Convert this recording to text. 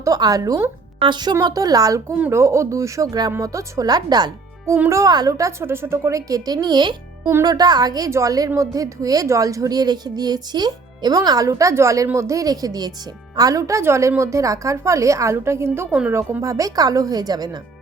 তো আলু, 500 মতো লাল কুমড়ো ও 200 গ্রাম মতো ছোলার ডাল। কুমড়ো ও আলুটা ছোট ছোট করে কেটে নিয়ে কুমড়োটা আগে জলের মধ্যে ধুয়ে জল ঝরিয়ে রেখে দিয়েছি এবং আলুটা জলের মধ্যেই রেখে দিয়েছি। আলুটা জলের মধ্যে রাখার ফলে আলুটা কিন্তু কোনো রকমভাবে কালো হয়ে যাবে না।